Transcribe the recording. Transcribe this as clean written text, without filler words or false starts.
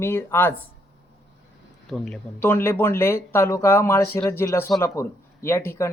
मी आज तोंडले बोंडले, तालुका माळशिरस, जिल्हा सोलापूर या ठिकाणी.